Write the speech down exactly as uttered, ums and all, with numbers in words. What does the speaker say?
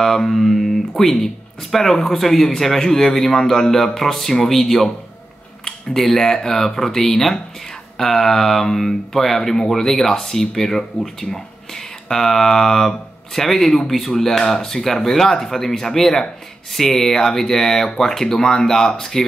Um, quindi spero che questo video vi sia piaciuto, io vi rimando al prossimo video delle uh, proteine, um, poi avremo quello dei grassi per ultimo. Uh, se avete dubbi sul, sui carboidrati fatemi sapere, se avete qualche domanda scrivetemi.